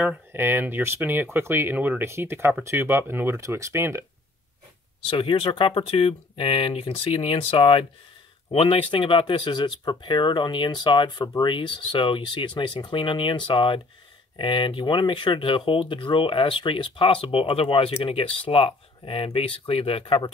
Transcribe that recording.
And you're spinning it quickly in order to heat the copper tube up in order to expand it. So here's our copper tube, and you can see in the inside. One nice thing about this is it's prepared on the inside for braze, so you see it's nice and clean on the inside. And you want to make sure to hold the drill as straight as possible, otherwise you're going to get slop. And basically the copper